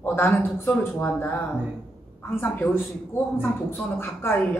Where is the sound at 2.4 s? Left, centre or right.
Left.